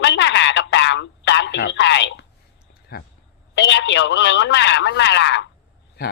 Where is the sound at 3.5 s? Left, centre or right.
Left.